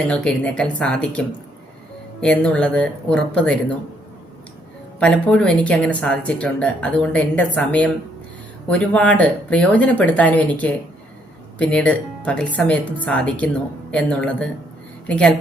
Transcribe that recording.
നിങ്ങൾക്ക് എഴുന്നേക്കാൻ സാധിക്കും എന്നുള്ളത് ഉറപ്പ് തരുന്നു. പലപ്പോഴും എനിക്കങ്ങനെ സാധിച്ചിട്ടുണ്ട്. അതുകൊണ്ട് എന്റെ സമയം ഒരുപാട് പ്രയോജനപ്പെടുത്താനും എനിക്ക് പിന്നീട് പകൽ സമയത്തും സാധിക്കുന്നു എന്നുള്ളത് എനിക്ക്.